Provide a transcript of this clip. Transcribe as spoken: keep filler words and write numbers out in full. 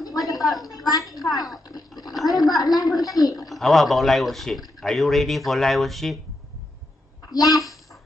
What about live chart? What about live worksheet? How about live worksheet? Are you ready for live worksheet? Yes.